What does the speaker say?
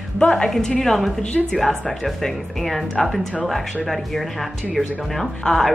But I continued on with the jiu-jitsu aspect of things, and up until actually about a year and a half, 2 years ago now, I